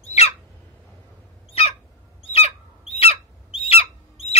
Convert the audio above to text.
(no speech)